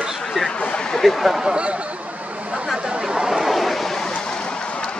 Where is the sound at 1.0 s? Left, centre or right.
Centre.